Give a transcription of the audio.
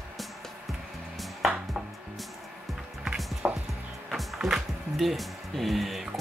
で、